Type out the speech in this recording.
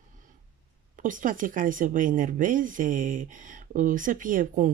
O situație care să vă enerveze, să fie